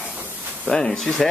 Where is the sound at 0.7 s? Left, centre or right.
Centre.